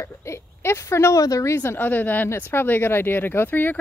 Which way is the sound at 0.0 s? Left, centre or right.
Left.